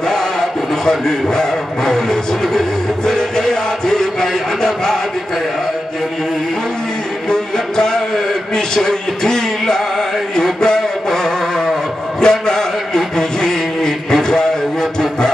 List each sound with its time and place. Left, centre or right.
1.3 s music: centre
7.2 s music: centre
12.2 s a sound: centre